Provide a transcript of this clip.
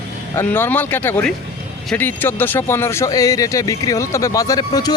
Normal category, সেটি 1400-1500 এই রেটে বিক্রি হলো। তবে বাজারে প্রচুর।